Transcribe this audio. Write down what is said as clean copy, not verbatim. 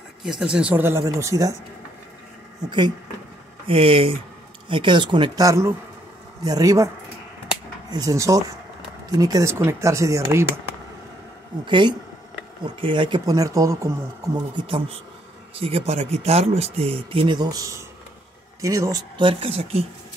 Aquí está el sensor de la velocidad. Ok. Hay que desconectarlo de arriba. El sensor tiene que desconectarse de arriba. Ok. Porque hay que poner todo como lo quitamos. Así que para quitarlo, tiene dos tuercas aquí.